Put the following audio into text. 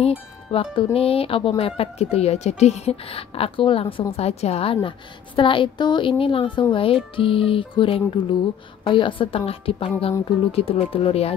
Waktu ini apa mepet gitu ya, jadi aku langsung saja. Nah, setelah itu ini langsung wae digoreng dulu, kayak setengah dipanggang dulu gitu loh dulur ya.